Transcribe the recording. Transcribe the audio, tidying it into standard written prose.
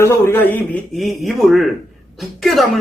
그래서 우리가 이 입을 굳게 다물.